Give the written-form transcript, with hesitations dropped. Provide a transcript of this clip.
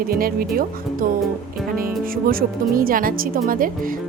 দিনের ভিডিও। তো এখানে শুভ সপ্তমী জানাচ্ছি তোমাদের।